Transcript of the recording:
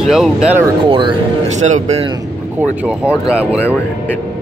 The old data recorder, instead of being recorded to a hard drive, whatever, it